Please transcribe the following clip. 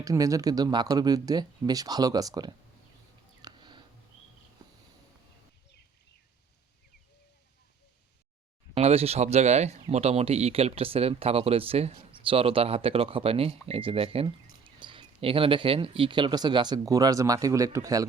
ব্যঞ্জন কিন্তু মাকড়ের বিরুদ্ধে বেশ ভালো কাজ করে। বাংলাদেশের সব জায়গায় মোটামুটি ইউক্যালিপটাসের থাবা পড়েছে, চরও তার হাত থেকে রক্ষা পায়নি। এই যে দেখেন, এখানে দেখেন ইউক্যালিপটাসের গাছের গোড়ার যে মাটিগুলো একটু খেয়াল।